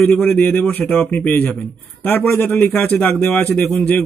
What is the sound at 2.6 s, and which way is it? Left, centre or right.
Speech, left.